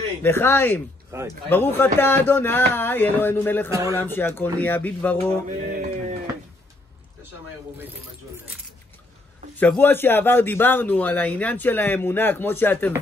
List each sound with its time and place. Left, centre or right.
0.2 s a man's voice: centre
5.7 s a sound: right
9.6 s a man's voice: centre